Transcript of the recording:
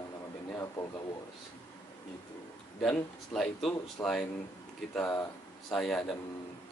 Nama bandnya Polka Wars gitu. Dan setelah itu, selain kita, saya dan